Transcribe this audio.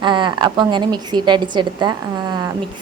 അപ്പോൾ അങ്ങനെ മിക്സിയിട്ട് അടിച്ചെടുത്ത.